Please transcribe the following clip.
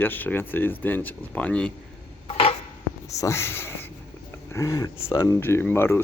Jeszcze więcej zdjęć od pani Sanji Maru.